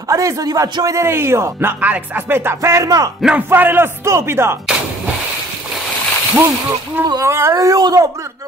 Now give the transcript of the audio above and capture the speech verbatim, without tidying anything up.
Adesso ti faccio vedere io! No, Alex, aspetta, fermo! Non fare lo stupido! Aiuto!